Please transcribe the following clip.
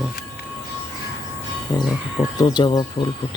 কত জবা ফুল ফুটে।